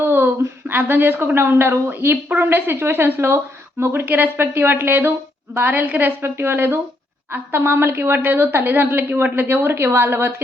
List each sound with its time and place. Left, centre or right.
0.0 s a woman's voice: right
6.2 s a woman's voice: right